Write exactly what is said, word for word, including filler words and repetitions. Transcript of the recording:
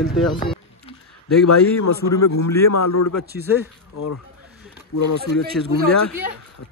मिलते हैं। देख भाई मसूरी में घूम लिए माल रोड पे अच्छी से, और पूरा मसूरी अच्छे से घूम लिया।